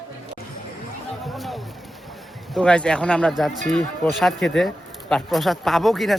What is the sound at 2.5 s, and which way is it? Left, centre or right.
Speech, centre.